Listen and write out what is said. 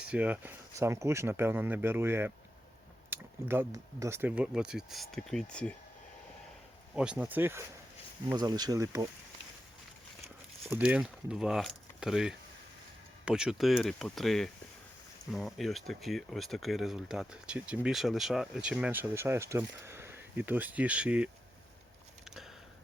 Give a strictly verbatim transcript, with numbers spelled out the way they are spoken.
Сам кущ, напевно, не берує да, дасти в, в цій квітці. Ось на цих ми залишили по один, два, три, по чотири, по три. Ну, і ось такі, ось такий результат. Чим більше лиша, чим менше лишаєш, тим і товстіші.